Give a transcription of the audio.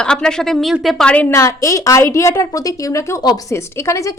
আপনার সাথে মিলতে পারেন না, এই আইডিয়াটার প্রতি কেউ না কেউ অবসেসড। এখানে যে।